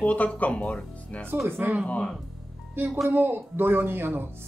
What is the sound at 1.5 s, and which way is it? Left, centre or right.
Speech, right.